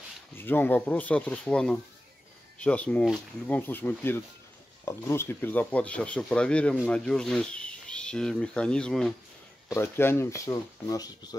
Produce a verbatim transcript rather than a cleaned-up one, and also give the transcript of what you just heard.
Ждем вопроса от Руслана. Сейчас мы, в любом случае, мы перед отгрузкой, перед оплатой сейчас все проверим, надежность, все механизмы, протянем все. Наши специалисты.